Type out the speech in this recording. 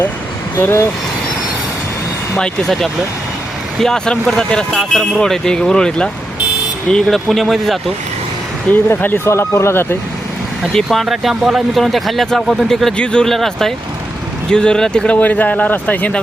तर माहितीसाठी आपलं ती आश्रमकडे जाते रस्ता, आश्रम रोड आहे ते उरुळीतला. ते इकडं पुण्यामध्ये जातो, ते इकडे खाली सोलापूरला जाते. आणि ती पांढरा टेम्पोला मित्रांनो, त्या खाल्ल्या चौकातून तिकडे जेजुरीला रस्ता आहे. जेजुरीला तिकडे वरी जायला रस्ता आहे.